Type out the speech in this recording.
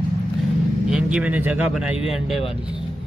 इनकी मैंने जगह बनाई हुई है अंडे वाली।